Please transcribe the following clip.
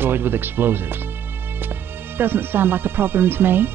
With explosives. Doesn't sound like a problem to me.